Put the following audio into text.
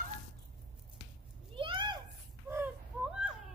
Yes! Good boy!